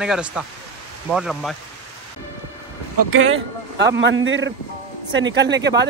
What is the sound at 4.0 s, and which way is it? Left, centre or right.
Speech, right.